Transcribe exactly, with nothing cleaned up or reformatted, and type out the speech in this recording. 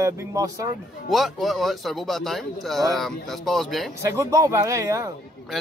Big Mustard? Ouais, ouais, ouais, c'est un beau baptême. Ça, ça se passe bien. Ça goûte bon pareil, hein?